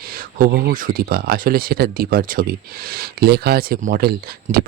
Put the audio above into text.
হুবহু সুদীপা। আসলে সেটা দীপার ছবি। লেখা আছে মডেল দীপা।